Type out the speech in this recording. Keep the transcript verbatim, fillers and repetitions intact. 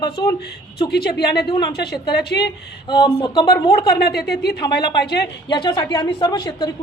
पासून चुकीचे बियाणे देऊन आमच्या शेतकऱ्याची अ, कंबर मोड करण्यात येते, ती थांबायला पाहिजे. याच्यासाठी आम्ही सर्व शेतकरी.